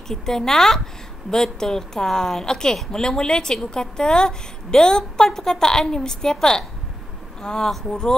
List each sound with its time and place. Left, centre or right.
0.1 s a woman's voice: centre